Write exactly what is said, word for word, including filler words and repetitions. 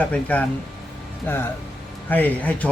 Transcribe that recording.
เป็นการ ให้ให้ชม